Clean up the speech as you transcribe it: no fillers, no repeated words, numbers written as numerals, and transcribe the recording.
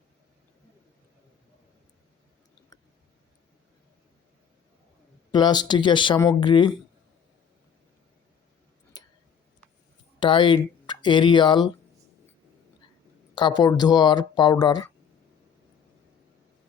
প্লাস্টিকের সামগ্রী, Tide, Arial, কাপড় ধোয়ার পাউডার।